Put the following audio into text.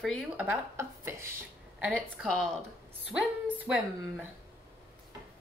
For you about a fish, and it's called Swim Swim.